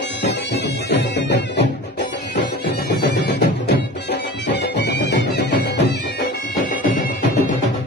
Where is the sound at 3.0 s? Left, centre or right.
Left.